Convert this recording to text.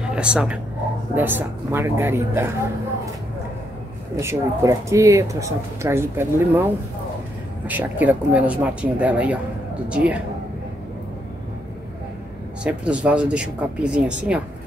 Essa dessa margarida. Deixa eu vir por aqui, traçar por trás do pé do limão. A Shakira comendo os matinhos dela aí, ó, do dia. Sempre nos vasos eu deixo um capinzinho assim, ó.